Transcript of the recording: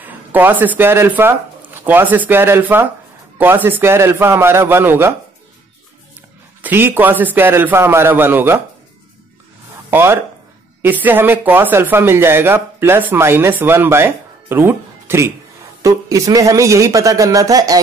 Cos square alpha, cos square alpha, cos square alpha हमारा 1 होगा, 3 cos square alpha हमारा 1 होगा, और इससे हमें कॉस अल्फा मिल जाएगा plus minus 1 by √3। तो इसमें हमें यही पता करना था।